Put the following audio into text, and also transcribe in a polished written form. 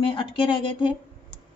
में अटके रह गए थे।